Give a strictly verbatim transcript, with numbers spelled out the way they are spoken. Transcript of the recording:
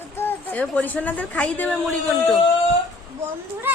এবার পরিসোনাদের খাইয়ে দেবে মুড়ি ঘন্ট। বন্ধুরা।